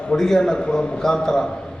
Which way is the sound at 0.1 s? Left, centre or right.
Centre.